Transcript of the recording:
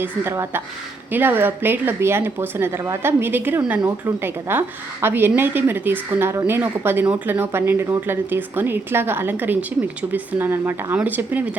చేసిన తర్వాత ఇలా ప్లేట్లో బియ్యాన్ని పోసిన తర్వాత మీ దగ్గర ఉన్న నోట్లు ఉంటాయి కదా, అవి ఎన్నైతే మీరు తీసుకున్నారో, నేను ఒక 10 నోట్లను 12 నోట్లను తీసుకొని ఇట్లాగా అలంకరించి మీకు చూపిస్తున్నాను అనమాట. ఆవిడ చెప్పిన విధానం.